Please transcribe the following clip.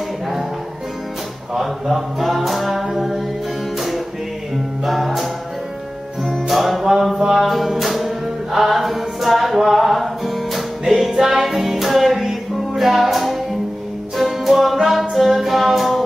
ได้ ก่อนดอกไม้ จะผลิบาน ก่อนความฝัน อันแสนหวาน ในใจไม่เคยมีผู้ใด จนความรักเธอเข้า